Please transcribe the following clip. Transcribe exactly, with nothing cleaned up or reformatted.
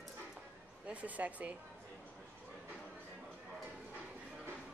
This is sexy.